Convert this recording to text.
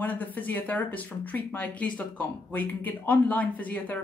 One of the physiotherapists from treatmyachilles.com, where you can get online physiotherapy.